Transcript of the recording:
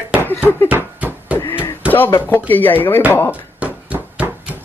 ชอบแบบครกใหญ่ๆก็ไม่บอก